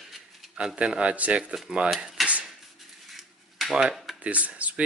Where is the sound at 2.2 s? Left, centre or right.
Centre.